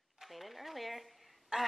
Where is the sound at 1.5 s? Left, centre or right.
Right.